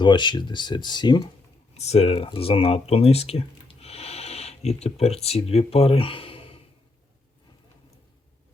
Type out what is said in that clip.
2,67. Це занадто низькі. І тепер ці дві пари.